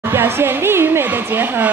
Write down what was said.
表现力与美的结合。